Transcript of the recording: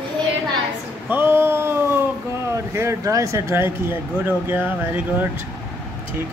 Hair dryer से। ओह God, hair dryer से dry किया, गुड हो गया, वेरी गुड, ठीक।